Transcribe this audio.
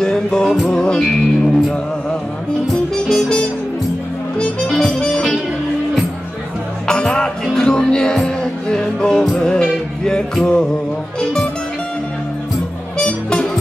Dębową trumna. A na tej trumnie dębowe wieko.